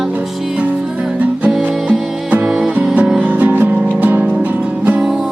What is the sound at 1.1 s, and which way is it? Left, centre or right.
Music, right.